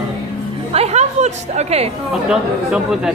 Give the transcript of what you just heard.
I have watched. Okay. But don't put that.